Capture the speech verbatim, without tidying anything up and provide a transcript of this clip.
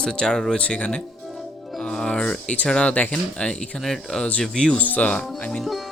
চারা রয়েছে এখানে। আর এছাড়া দেখেন, এখানের যে views, I mean.